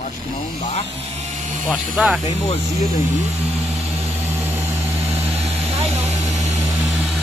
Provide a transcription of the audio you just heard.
Acho que não dá. Eu acho que dá. Teimosia do Henrique. Vai não.